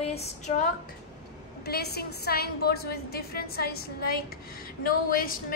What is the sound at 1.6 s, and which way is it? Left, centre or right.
A woman's voice, left.